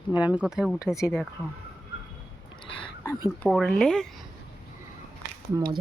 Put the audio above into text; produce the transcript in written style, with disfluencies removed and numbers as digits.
আর আমি কোথায় উঠেছি দেখো, আমি পড়লে মজা।